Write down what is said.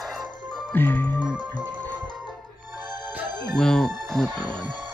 Well, hold on.